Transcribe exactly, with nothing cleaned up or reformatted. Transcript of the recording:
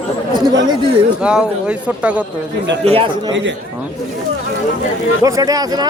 দাও ওই ছোট্টা কত? দশটা টাকা আছে না?